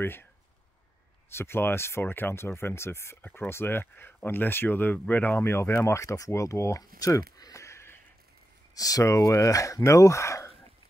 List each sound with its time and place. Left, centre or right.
0.0 s speech: left
1.3 s speech: left
5.4 s speech: left
5.9 s speech: left
6.8 s speech: left
7.6 s a sound: left
8.7 s speech: left